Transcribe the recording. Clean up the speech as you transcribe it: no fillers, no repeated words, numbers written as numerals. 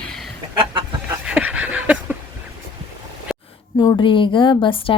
ನೋಡ್ರಿ, ಈಗ bus stand.